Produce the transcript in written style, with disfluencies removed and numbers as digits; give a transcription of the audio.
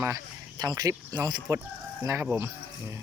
มาทำคลิปน้องสุพจน์นะครับผม